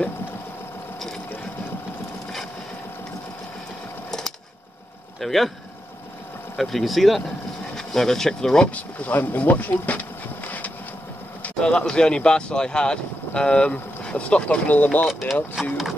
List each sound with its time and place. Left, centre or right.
5.2 s speech: centre
6.5 s speech: centre
8.7 s speech: left
11.6 s speech: centre
15.0 s speech: centre